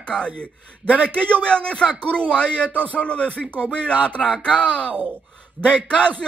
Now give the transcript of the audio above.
Calle. Desde que ellos vean esa cruz ahí, estos son los de 5,000 atracados. De casi.